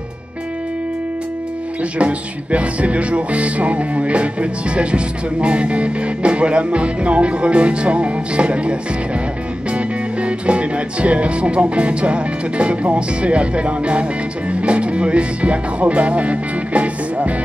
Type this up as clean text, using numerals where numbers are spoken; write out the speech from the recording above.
Je me suis bercé de jours sans et de petits ajustements. Me voilà maintenant grelottant sous la cascade. Toutes les matières sont en contact, toute pensée appelle un acte, toute poésie acrobate ou glissade.